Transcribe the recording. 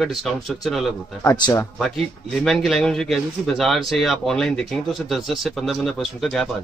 का discount structure अलग होता है। अच्छा। बाकी लेमैन की लैंग्वेज में कह दूं कि बाजार से आप ऑनलाइन देखेंगे तो उसे 10-10 से 15-15% का गैप आ।